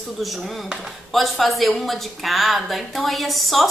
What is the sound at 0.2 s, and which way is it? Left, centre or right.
A woman's voice, centre.